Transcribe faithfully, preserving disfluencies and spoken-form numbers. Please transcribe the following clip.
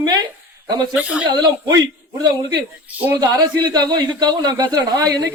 நம்ம சேர்க்க முடியாது. அதெல்லாம் போய் புரியுதா உங்களுக்கு? உங்களுக்கு அரசியலுக்காகவும் இதுக்காகவும் நான் பேசுறேன். நான் என்னைக்கு.